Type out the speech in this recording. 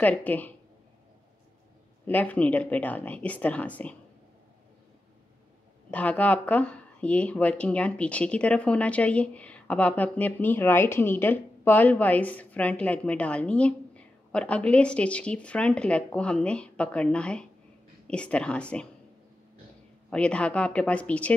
करके left needle पे डालना है इस तरह से। धागा आपका ये वर्किंग यार्न पीछे की तरफ होना चाहिए। अब आप अपनी अपनी right needle purl wise front leg में डालनी है और अगले स्टिच की फ्रंट लेग को हमने पकड़ना है इस तरह से, और ये धागा आपके पास पीछे।